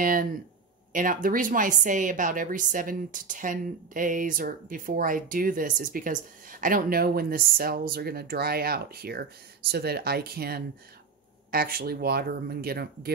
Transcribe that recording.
And the reason why I say about every 7 to 10 days or before I do this is because I don't know when the cells are going to dry out here so that I can actually water them and give